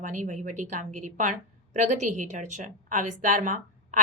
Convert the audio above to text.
વહીવટી કામગીરી પણ પ્રગતિ હેઠળ છે. આ વિસ્તારમાં.